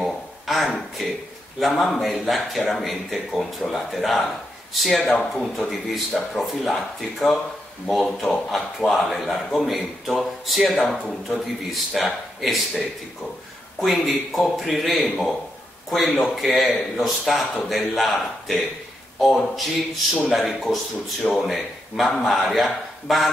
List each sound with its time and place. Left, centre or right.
0.0 s a sound: centre
1.6 s a man's voice: centre
11.0 s speech: centre
11.3 s a man's voice: centre